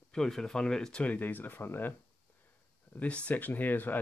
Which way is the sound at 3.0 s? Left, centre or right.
Left.